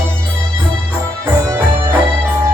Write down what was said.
(no speech)